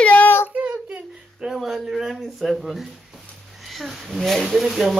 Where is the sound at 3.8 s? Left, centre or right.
Centre.